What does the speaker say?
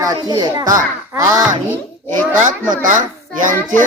एकता आणि एकात्मता यांचे.